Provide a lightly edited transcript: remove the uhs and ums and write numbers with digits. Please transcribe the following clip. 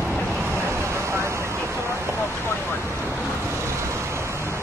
Number 554, 1221.